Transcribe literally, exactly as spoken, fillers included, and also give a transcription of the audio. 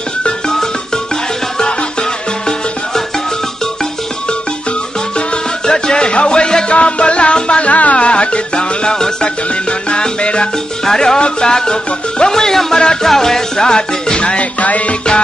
Zache hawe kambalambala kidzala osakamino nambera ariopa koko wamwiya marata wesate naye kaika.